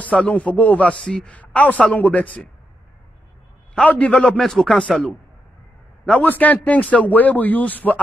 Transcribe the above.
Salon fɔ go ovasi, aw Salon go bɛtɛ? Aw divɛlɔpmɛnt go kam Salon? Na wich kayn tin dɛn wi go ebul yuz fɔ